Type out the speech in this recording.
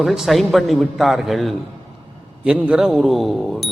sign பண்ணி விட்டார்கள் என்கிற ஒரு